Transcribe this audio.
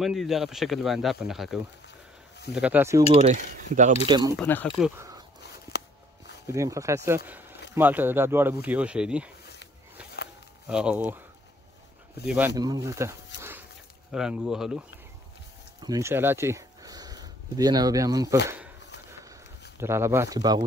دي دغه په شکل باندې دا په نښه کوو. لکه تاسې وګورئ دغه بوټی موږ په نښه کړو، د دې هم ښه ښایسته مالټه ده. دا دواړه بوټي یو شی دي او په دې باندې موږ دلته رنګ ووهلو. نو انشاءالله چې د دې نه بیا موږ په جلال آباد کې باغونه.